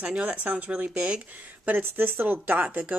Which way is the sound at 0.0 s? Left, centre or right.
Right.